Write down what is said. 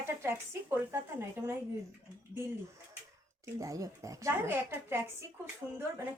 একটা ট্যাক্সি, কলকাতা না, এটা মনে হয় দিল্লি। যাই হোক। যাই হোক, একটা ট্যাক্সি খুব সুন্দর, মানে।